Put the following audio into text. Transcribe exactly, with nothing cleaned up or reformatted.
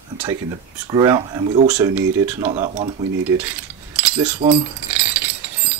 And taking the screw out, and we also needed, not that one, we needed this one.